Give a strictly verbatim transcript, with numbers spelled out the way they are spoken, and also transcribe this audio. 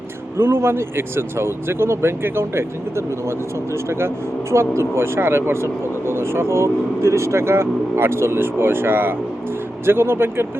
লুলু money exchange house, যে কোনো ব্যাংক অ্যাকাউন্টে এক রিঙ্গিতের বিনিময়ে দিচ্ছে উনত্রিশ টাকা চুয়াত্তর পয়সা, আড়াই পার্সেন্ট প্রণোদনা সহ তিরিশ টাকা আটচল্লিশ পয়সা। যে কোনো ব্যাংকের।